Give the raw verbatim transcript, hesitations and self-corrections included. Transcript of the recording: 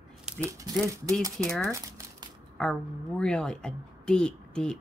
The, this, these here are really a deep, deep